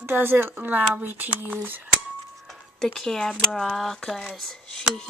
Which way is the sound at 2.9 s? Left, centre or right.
Centre.